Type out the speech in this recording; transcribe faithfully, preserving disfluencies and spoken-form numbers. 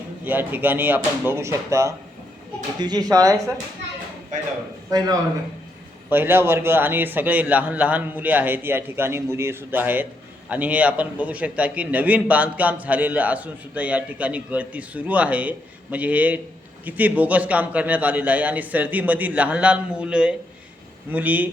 या ठिकाणी आपण बघू शकता, कितवीची शाळा आहे सर? पहिला वर्ग. पहिला वर्ग आणि सगळे लहान लहान मुले आहेत या ठिकाणी, मुली सुद्धा आहेत. आणि हे आपण बघू शकता की नवीन बांधकाम झालेलं असून सुद्धा या ठिकाणी गळती सुरू आहे. म्हणजे हे किती बोगस काम करण्यात आलेलं आहे आणि सर्दीमध्ये लहान लहान मुले मुली.